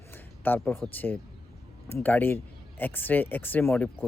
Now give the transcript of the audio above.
তারপর হচ্ছে গাড়ির এক্স রে।